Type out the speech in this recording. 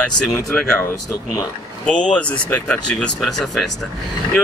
Vai ser muito legal, eu estou com boas expectativas para essa festa. E